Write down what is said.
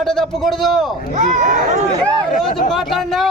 తప్పకూడదు. రోజు మాట్లాడినా.